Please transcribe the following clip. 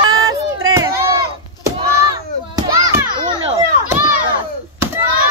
2, 3. 1, 2.